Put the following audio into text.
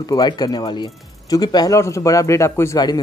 Provide करने वाली है, जो कि पहला और सबसे बड़ा अपडेट आपको इस गाड़ी में।